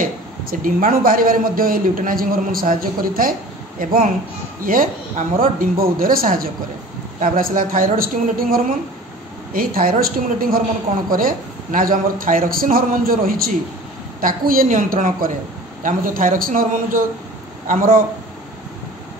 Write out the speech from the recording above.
ସେ ଡିମ୍ବାଣୁ ବାହାରିବାରେ ମଧ୍ୟ ଏ ଲ୍ୟୁଟେନାଇଜିଂ ହରମୋନ୍ ସାହାଯ୍ୟ କରିଥାଏ ଏବଂ ଇଏ ଆମର ଡିମ୍ବ ଉଦୟରେ ସାହାଯ୍ୟ କରେ। ତାପରେ ଆସିଲା ଥାଇରଏଡ଼ ଷ୍ଟିମୁଲେଟିଂ ହରମୋନ୍। ଏହି ଥାଇରଏଡ଼ ଷ୍ଟିମୁଲେଟିଂ ହରମୋନ୍ କ'ଣ କରେ ନା, ଯେଉଁ ଆମର ଥାଇରକ୍ସିନ୍ ହରମୋନ୍ ଯେଉଁ ରହିଛି, ତାକୁ ଇଏ ନିୟନ୍ତ୍ରଣ କରେ। ଆମର ଯେଉଁ ଥାଇରକ୍ସିନ୍ ହରମୋନ୍ ଯେଉଁ ଆମର।